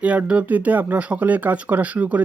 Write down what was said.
এয়ারড্রপটিতে আপনারা সকলে কাজ করা শুরু করে।